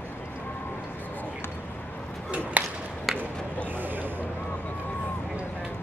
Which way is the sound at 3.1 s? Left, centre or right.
Centre.